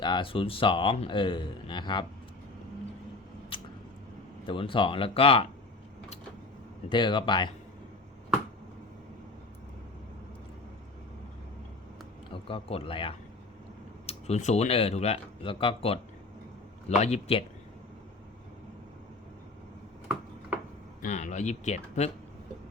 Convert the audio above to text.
02 เออ นะครับ 02 แล้วก็ enter เข้าไป แล้วก็กดอะไรอ่ะ 00 เออ ถูกแล้ว แล้วก็กด 127 127ปึ๊บ